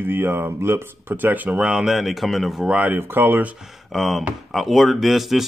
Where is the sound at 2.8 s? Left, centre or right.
Right.